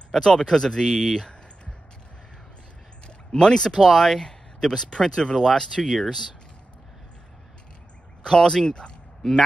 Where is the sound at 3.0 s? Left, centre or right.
Left.